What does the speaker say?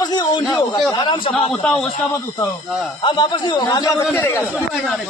नहीं होगा, आराम से बात। उठाओ, उसका बाद उठाओ। हम वापस नहीं होगा, हम यहाँ देखते रहेगा।